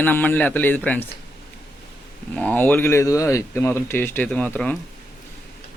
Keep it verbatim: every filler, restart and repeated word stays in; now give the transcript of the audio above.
నమ్మండి లేత లేదు ఫ్రెండ్స్, మామూలుగా లేదు. అయితే మాత్రం టేస్ట్ అయితే మాత్రం.